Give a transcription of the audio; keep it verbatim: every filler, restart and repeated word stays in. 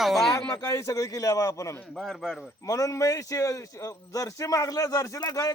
बाग मका ही सगळी केली आहे बघा आपण आम्ही. बर बर बर. म्हणून मी शे- शे- जर्सी मागलं, जर्सीला गाय.